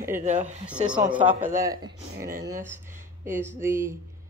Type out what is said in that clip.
It sits on top of that, and then this is the